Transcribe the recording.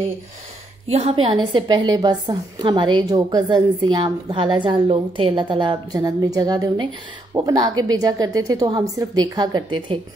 यहाँ पे आने से पहले बस हमारे जो कज़न्स या खाला जान लोग थे, अल्लाह ताला जन्नत में जगह दे उन्हें, वो बना के भेजा करते थे, तो हम सिर्फ देखा करते थे।